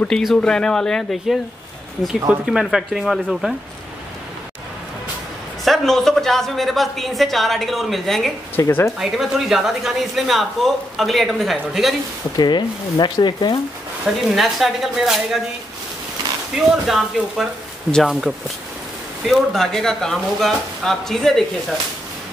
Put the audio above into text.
Boutique suit रहने वाले हैं, देखिए इनकी खुद की मैन्युफैक्चरिंग वाले सूट हैं। सर 950 में मेरे पास 3 से 4 आर्टिकल और मिल जाएंगे। ठीक है सर। आइटमें थोड़ी ज़्यादा दिखानी है इसलिए मैं आपको अगली आइटम दिखाता हूँ, ठीक है जी। ओके, नेक्स्ट देखते हैं। सर जी नेक्स्ट आर्टिकल मेरा आएगा जी प्योर जाम के ऊपर। जाम के ऊपर प्योर धागे का काम होगा। आप चीज़ें देखिए सर।